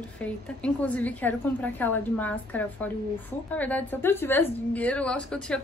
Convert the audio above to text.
Perfeita. Inclusive, quero comprar aquela de máscara For UFO. Na verdade, se eu tivesse dinheiro, eu acho que eu tinha.